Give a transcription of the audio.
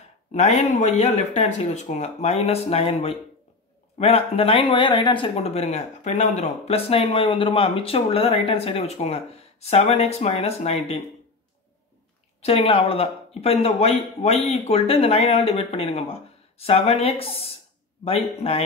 9 ஒய்யை left hand side வச்சுக்கோங்க, minus nine Y வேணாம், இந்த நைன் ஒய்யை right hand side கொண்டு போயிருங்க. அப்போ என்ன வந்துடும்? Plus nine Y வந்துருமா? மிச்சம் உள்ளதை ரைட் ஹேண்ட் சைடே வச்சுக்கோங்க, 7x minus 19. சரிங்களா? அவ்வளோதான். இப்போ இந்த Y equal to இந்த நைனால் டிவைட் பண்ணிடுங்கப்பா, 7x by 9.